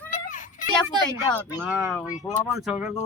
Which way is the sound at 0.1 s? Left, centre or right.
Left.